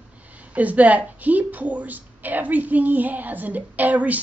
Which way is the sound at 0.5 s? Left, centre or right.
Right.